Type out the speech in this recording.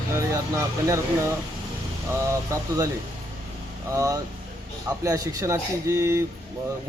तर यांना कन्यारत्न प्राप्त झाले. आपल्या शिक्षणाची जी